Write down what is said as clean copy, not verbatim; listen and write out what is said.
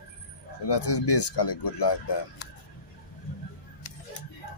So that is basically good like that.